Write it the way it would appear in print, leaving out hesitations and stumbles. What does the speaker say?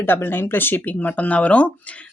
99 plus shipping மட்டும்தான் வரும்.